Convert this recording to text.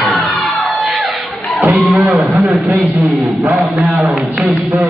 Caden Moore, Hunter Casey, Dalton Allen, Chase Bay.